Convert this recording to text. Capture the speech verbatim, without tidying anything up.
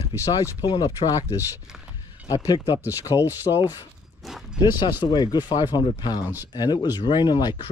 Besides pulling up tractors, I picked up this coal stove. This has to weigh a good five hundred pounds, and it was raining like crazy.